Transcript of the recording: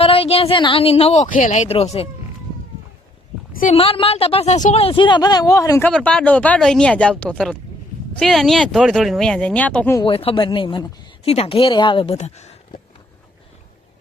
આવી ગયા છે ને આની નવો ખેલ હાઈદરો છે. માર મારતા પાછા સોળે સીધા બધા ઓહરીને ખબર પાડો પાડો ન્યા જ આવતો તરત સીધા ન્યા જ ધોળી ધોળીને વયા જાય. ન્યા તો શું હોય ખબર નહીં મને, સીધા ઘેરે આવે બધા.